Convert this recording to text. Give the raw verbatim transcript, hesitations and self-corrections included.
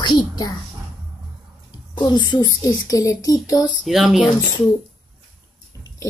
Con sus esqueletitos Y da miedo. Con su.